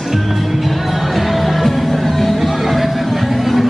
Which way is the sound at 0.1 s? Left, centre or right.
Centre.